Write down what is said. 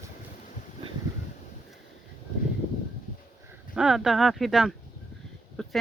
Ha, daha fidan. Bu.